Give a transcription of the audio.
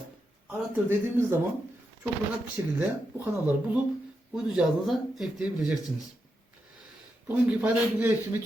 Arattır dediğimiz zaman çok rahat bir şekilde bu kanalları bulup uydu cihazınıza ekleyebileceksiniz. Bugünkü faydalı bilgiler için.